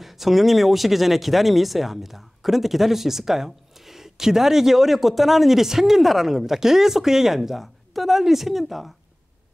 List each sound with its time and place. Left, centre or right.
0.0 s speech: centre